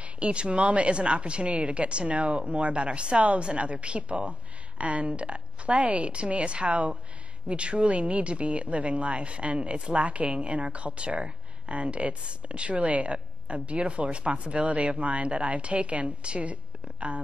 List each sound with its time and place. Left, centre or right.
0.0 s speech: right